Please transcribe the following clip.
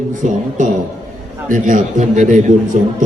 สองต่อ นะครับท่านจะได้บุญสองต่อ